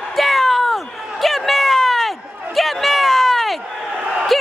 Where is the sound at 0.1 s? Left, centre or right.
Centre.